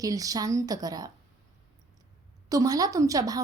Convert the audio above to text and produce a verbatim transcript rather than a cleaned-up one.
शांत करा. तुम्हाला तुमच्या भाव.